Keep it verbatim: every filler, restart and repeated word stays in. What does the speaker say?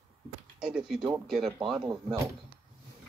And if you don't get a bottle of milk,